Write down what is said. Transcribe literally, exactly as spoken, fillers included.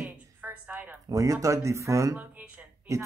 When you touch the phone, it